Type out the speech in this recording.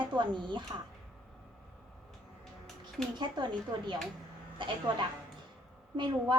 ตัวนี้ค่ะ มีแค่ตัวนี้ตัวเดียว แต่ไอตัวดัก ไม่รู้ว่า